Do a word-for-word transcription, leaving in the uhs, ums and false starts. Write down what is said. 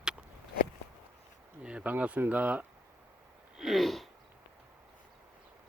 예, 반갑습니다.